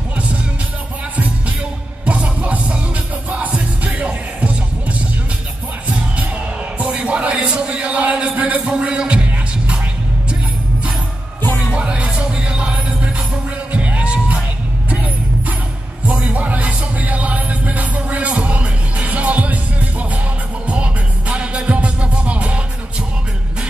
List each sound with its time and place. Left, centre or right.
2.0 s music: right
5.9 s music: right
11.7 s music: right
16.2 s music: right